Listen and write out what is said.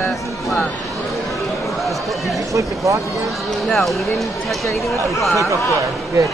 Clock. Did you click the clock again? No, we didn't touch anything with the clock. Click up there. Good.